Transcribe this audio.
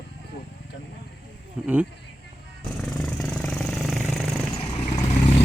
ขุดกัน